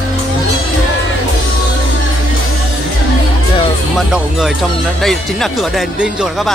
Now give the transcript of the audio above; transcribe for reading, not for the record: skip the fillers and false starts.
Mật độ người trong đây chính là cửa đền Đinh rồi các bạn.